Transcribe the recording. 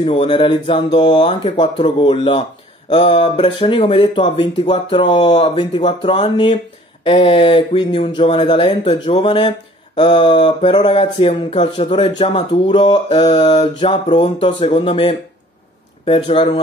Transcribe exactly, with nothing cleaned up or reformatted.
Frosinone, realizzando anche quattro gol. Uh, Brescianini, come detto, ha ventiquattro, ha ventiquattro anni, è quindi un giovane talento, è giovane, uh, però ragazzi è un calciatore già maturo, uh, già pronto secondo me per giocare una